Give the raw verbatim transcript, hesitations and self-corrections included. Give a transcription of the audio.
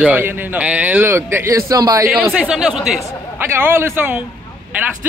Yeah. And, and look, it's somebody else. And let me say something else with this. I got all this on, and I still.